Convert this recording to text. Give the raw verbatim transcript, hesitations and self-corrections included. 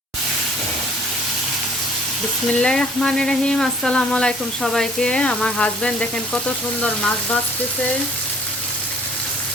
বিসমিল্লাহির রহমানির রহিম। আসসালামু আলাইকুম সবাইকে। আমার হাজবেন্ড দেখেন কত সুন্দর মাছ ভাজতেছে।